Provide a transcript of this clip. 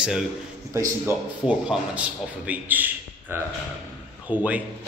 So you've basically got 4 apartments off of each hallway.